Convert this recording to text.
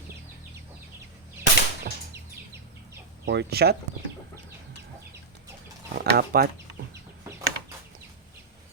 Fourth shot. Pang-apat.